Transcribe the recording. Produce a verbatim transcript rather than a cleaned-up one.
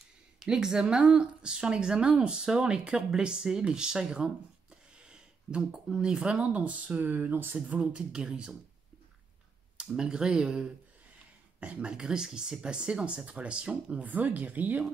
L'examen, sur l'examen, on sort les cœurs blessés, les chagrins. Donc, on est vraiment dans, ce, dans cette volonté de guérison. Malgré, euh, malgré ce qui s'est passé dans cette relation, on veut guérir.